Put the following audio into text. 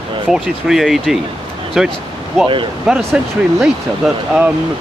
43 AD. So it's, what, about a century later that